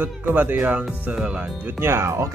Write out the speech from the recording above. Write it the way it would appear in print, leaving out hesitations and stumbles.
Ke batu yang selanjutnya. Oke.